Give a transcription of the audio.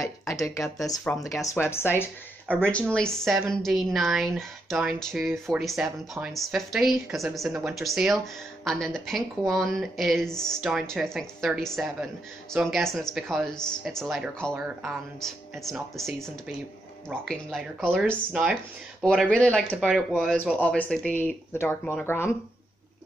I did get this from the Guess website. Originally 79 down to £47.50 because it was in the winter sale. And then the pink one is down to, I think, 37. So I'm guessing it's because it's a lighter color and it's not the season to be rocking lighter colors now. But what I really liked about it was, well, obviously the dark monogram.